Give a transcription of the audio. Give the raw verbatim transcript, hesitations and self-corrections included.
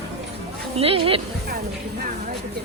นี่เห็ด